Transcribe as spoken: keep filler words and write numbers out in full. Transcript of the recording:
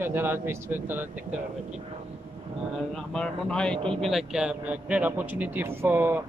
যারা আসবে স্টুডেন্ট তারা দেখতে পারবে আর কি। আর আমার মনে হয় it will be like great opportunity for.